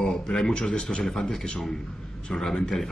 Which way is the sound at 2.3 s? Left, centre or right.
Centre.